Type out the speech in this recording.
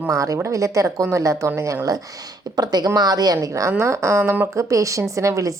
മാറി. ഇവിടെ വലിയ തിരക്കൊന്നും ഇല്ലാത്തതുകൊണ്ട് ഞങ്ങൾ ഇപ്പുറത്തേക്ക് മാറിയാണ് നിൽക്കുന്നത്. അന്ന് നമുക്ക് പേഷ്യൻസിനെ വിളിച്ച്.